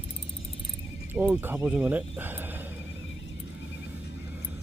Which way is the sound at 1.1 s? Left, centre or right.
Centre.